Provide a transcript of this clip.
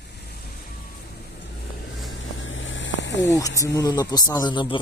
Ух, ціну не написали на.